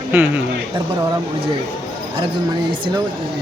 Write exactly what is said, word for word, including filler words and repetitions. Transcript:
হুম হুম হুম। তারপরে ওরা ওই যে আরেকজন মানে ই ছিল।